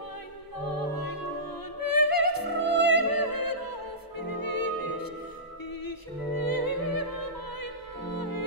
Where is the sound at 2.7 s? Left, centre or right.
Left.